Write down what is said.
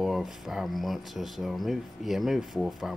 Or 5 months or so. Maybe, yeah, maybe 4 or 5.